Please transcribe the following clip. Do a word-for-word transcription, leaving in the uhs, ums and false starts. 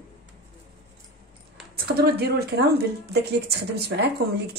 تقدروا ديروا ال crumble داك اللي كنت خدمت معاكم اللي قلت.